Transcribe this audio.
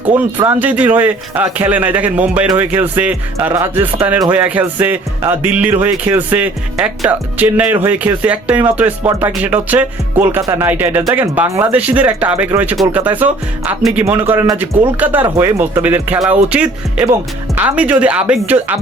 কোন ফ্রাঞ্চাইজির হয়ে খেলে নাই? দেখেন মুম্বাইয়ের হয়ে খেলছে, রাজস্থানের হয়ে খেলছে, দিল্লির হয়ে খেলছে, একটা চেন্নাইয়ের হয়ে খেলছে, একটাই মাত্র স্পট বাকি, সেটা হচ্ছে কলকাতা নাইট রাইডার্স। দেখেন বাংলাদেশিদের একটা আবেগ রয়েছে কলকাতায়। সো আপনি কি মনে করেন না যে কলকাতার হয়ে মোস্তাফিজের খেলা উচিত? এবং আমি যদি আবেগ